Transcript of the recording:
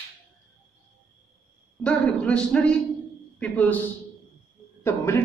The revolutionary peoples, the